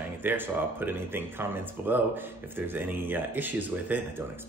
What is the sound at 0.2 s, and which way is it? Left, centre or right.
Speech, centre.